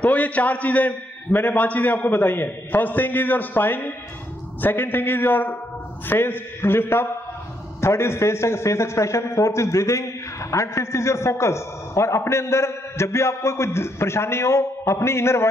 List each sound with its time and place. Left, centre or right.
0.0 s a man's voice: left